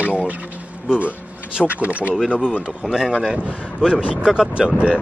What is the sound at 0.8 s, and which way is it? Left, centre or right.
Speech, right.